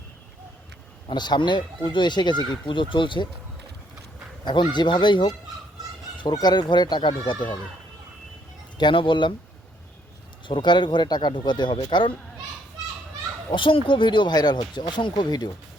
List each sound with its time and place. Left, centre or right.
1.0 s speech: left
2.6 s speech: left
4.4 s speech: left
6.4 s speech: left
8.8 s speech: left
10.4 s speech: left
13.5 s speech: left